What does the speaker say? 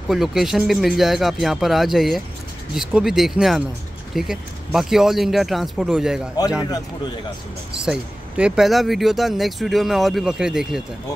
आपको लोकेशन भी मिल जाएगा, आप यहाँ पर आ जाइए जिसको भी देखने आना है, ठीक है। बाकी all India transport हो जाएगा, all India transport हो जाएगा। सही। तो ये पहला वीडियो था, नेक्स्ट वीडियो में और भी बकरे देख लेते हैं।